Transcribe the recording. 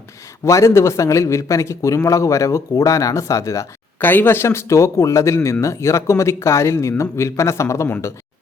വരും ദിവസങ്ങളിൽ വിൽപ്പനയ്ക്ക് കുരുമുളക് വരവ് കൂടാനാണ് സാധ്യത. കൈവശം സ്റ്റോക്ക് ഉള്ളതിൽ നിന്ന് ഇറക്കുമതിക്കാരിൽ നിന്നും വിൽപ്പന സമ്മർദ്ദമുണ്ട്.